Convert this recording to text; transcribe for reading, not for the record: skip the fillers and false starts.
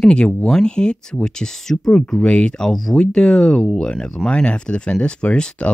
Gonna get one hit, which is super great. I'll avoid the... Well, never mind, I have to defend this first.